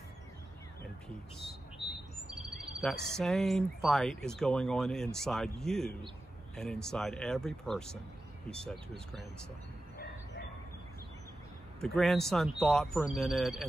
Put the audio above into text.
and peace. That same fight is going on inside you and inside every person, he said to his grandson. The grandson thought for a minute and